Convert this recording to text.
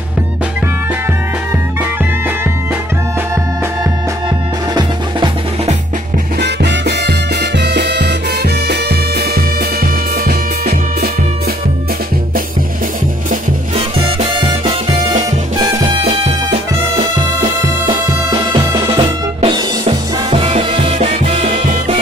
(no speech)